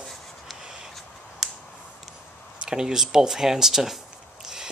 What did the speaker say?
Kind of use both hands to